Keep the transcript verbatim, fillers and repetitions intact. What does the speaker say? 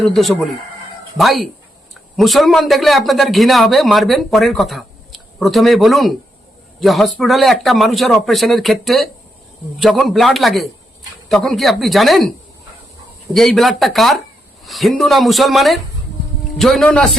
উদ্দেশ্য বলি, ভাই, মুসলমান দেখলে আপনাদের ঘৃণা হবে, মারবেন, পরের কথা। প্রথমে বলুন যে হসপিটালে একটা মানুষের অপারেশনের ক্ষেত্রে যখন ব্লাড লাগে, তখন কি আপনি জানেন যে এই ব্লাডটা কার? হিন্দু না মুসলমানের, জৈন না?